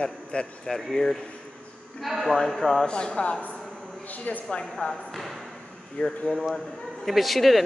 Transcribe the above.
That weird blind cross. Blind cross. She does blind cross. European one. Yeah, but she did it.